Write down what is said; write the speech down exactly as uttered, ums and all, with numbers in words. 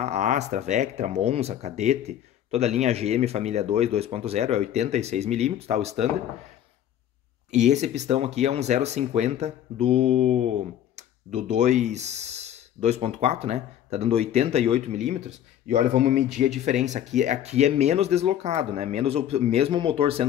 Astra, Vectra, Monza, Kadett, toda a linha G M família dois, dois ponto zero, é oitenta e seis milímetros, tá? O standard. E esse pistão aqui é um zero cinquenta do, do dois, dois ponto quatro, né? Tá dando oitenta e oito milímetros. E olha, vamos medir a diferença aqui. Aqui é menos deslocado, né? Menos, mesmo o motor sendo